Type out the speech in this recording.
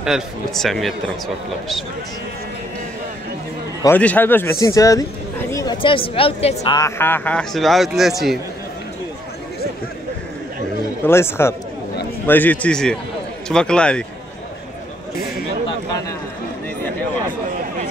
1900 درهم تبارك الله باش بعت. وهادي شحال باش بعتي انت هادي؟ هادي بعتها 37. 37. الله يسخر، الله يجيب تيسير، تبارك الله عليك.